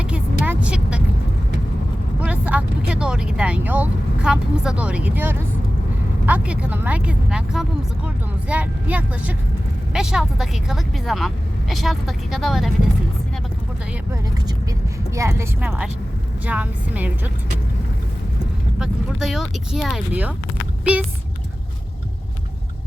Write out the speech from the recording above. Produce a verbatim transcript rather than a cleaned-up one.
Merkezinden çıktık. Burası Akbük'e doğru giden yol. Kampımıza doğru gidiyoruz. Akyaka'nın merkezinden kampımızı kurduğumuz yer yaklaşık beş altı dakikalık bir zaman. beş altı dakikada varabilirsiniz. Yine bakın burada böyle küçük bir yerleşme var. Camisi mevcut. Bakın burada yol ikiye ayrılıyor. Biz